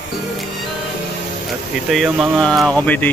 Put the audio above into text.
At ito yung mga accommodation.